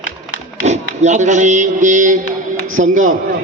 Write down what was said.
या ठिकाणी जे संघ.